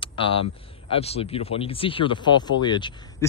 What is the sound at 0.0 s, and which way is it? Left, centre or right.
Speech, centre.